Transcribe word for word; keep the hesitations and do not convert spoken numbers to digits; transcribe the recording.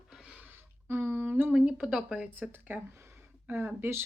Ну, мені подобається таке е, більш.